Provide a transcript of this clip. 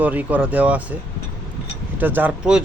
করা দেওয়া আছে। এটা যার প্রয়োজন।